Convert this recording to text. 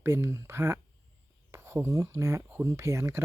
เป็นพระ ผงนะขุนแผนครับ